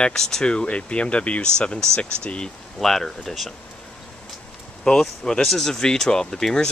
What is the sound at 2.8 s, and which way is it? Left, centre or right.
Speech, centre.